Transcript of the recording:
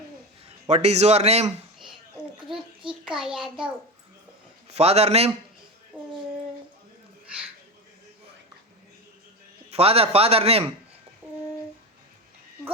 What is your name? Kritika Yadav. Father name? Father name?